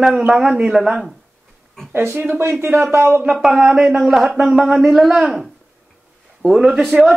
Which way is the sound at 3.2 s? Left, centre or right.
Centre.